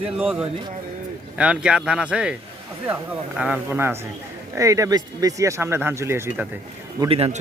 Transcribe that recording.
Loss হয়নি। এখন কি আর ধান আছে? আর অল্প না আছে। এইটা বেশি আর সামনে ধান চলে আসবি, তাতে গুটি ধান।